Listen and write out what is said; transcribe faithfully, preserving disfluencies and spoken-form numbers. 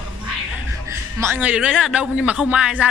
Mọi người đứng đây rất là đông nhưng mà không ai ra.